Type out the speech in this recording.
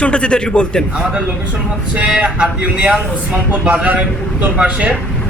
যদি একটু বলতেন। আমাদের লোকেশন হচ্ছে হাতি ইউনিয়ন, ওসমানপুর বাজারের উত্তর পাশে।